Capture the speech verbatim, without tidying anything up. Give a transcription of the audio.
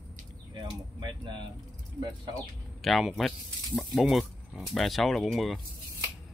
Cao một mét ba sáu. Cao một mét bốn mươi, ba sáu là bốn mươi.